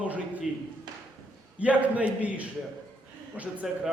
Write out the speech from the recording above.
Житті. Якнайбільше. Може, це краще.